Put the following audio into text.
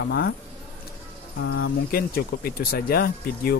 Mungkin cukup itu saja video.